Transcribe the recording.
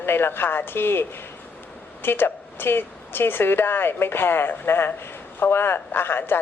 ในราคาที่ซื้อได้ไม่แพงนะคะเพราะว่าอาหารจาน